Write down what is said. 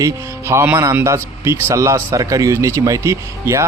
हवामान अंदाज, पीक सल्ला, सरकारी योजनेची माहिती या.